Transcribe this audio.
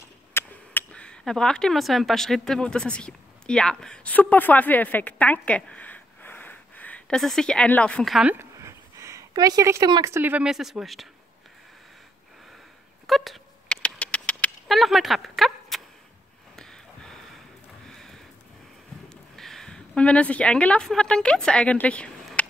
Er braucht immer so ein paar Schritte, wo dass er sich... Ja, super Vorführeffekt, danke. Dass er sich einlaufen kann. In welche Richtung magst du lieber? Mir ist es wurscht. Gut. Dann nochmal Trab, komm. Und wenn er sich eingelaufen hat, dann geht's eigentlich.